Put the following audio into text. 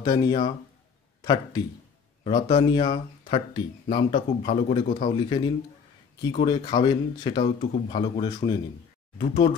রতানিয়া 30, রতানিয়া 30 নামটা খুব ভালো করে কোথাও লিখে নিন, কি করে খাবেন সেটাও একটু খুব ভালো করে শুনে নিন। দুটো।